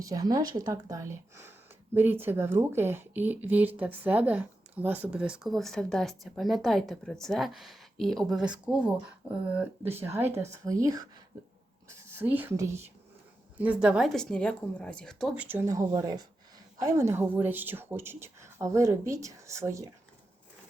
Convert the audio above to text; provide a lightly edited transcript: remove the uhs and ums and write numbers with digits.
Досягнеш і так далі. Беріть себе в руки і вірте в себе, у вас обов'язково все вдасться. Пам'ятайте про це і обов'язково досягайте своїх мрій. Не здавайтесь ні в якому разі, хто б що не говорив. Хай вони говорять, що хочуть, а ви робіть своє.